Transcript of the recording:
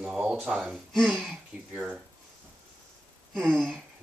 The whole time. Keep your.